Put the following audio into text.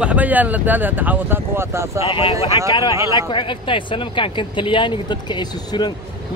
Waxba yaan la daalin hadda, Xaawataako waa taasaa. Waxaan kaa rabaa, laakiin waxay og tahay sanamkan kan Talyaaniga dadka ay susuran.